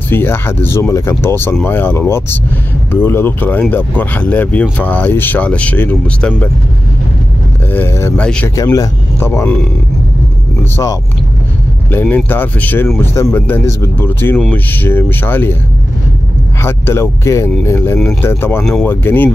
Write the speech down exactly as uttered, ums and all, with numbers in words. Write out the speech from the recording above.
في أحد الزملاء كان تواصل معايا على الواتس بيقول يا دكتور عندي ابقار حلاب ينفع أعيش على الشعير المستنبت آه، معيشة كاملة؟ طبعا صعب، لأن انت عارف الشعير المستنبت ده نسبه بروتينه مش مش عالية، حتى لو كان، لأن انت طبعا هو الجنين.